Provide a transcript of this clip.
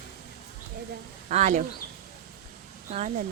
ആലോ? ആലല്ല.